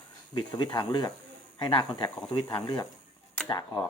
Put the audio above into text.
บิดสวิตช์ทางเลือก ให้หน้า contact ของสวิตช์ทางเลือกจากออก